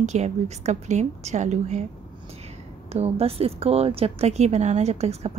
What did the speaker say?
किया, अभी इसका फ्लेम चालू है। तो बस इसको जब तक ही बनाना है जब तक इसका।